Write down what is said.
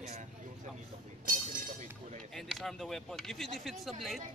Yung sa Nidoqueen. Kasi Nidoqueen kulay. And disarm the weapon. If it defeats the blade,